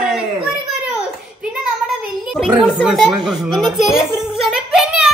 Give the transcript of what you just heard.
പിന്നെ നമ്മുടെ വലിയ പ്രിംഗിൾസ് ഉണ്ട്, പിന്നെ ചെറിയ പ്രിംഗിൾസ് ഉണ്ട്, പിന്നെ.